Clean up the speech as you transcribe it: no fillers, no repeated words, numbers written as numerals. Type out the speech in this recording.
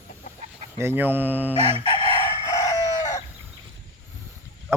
Yan yung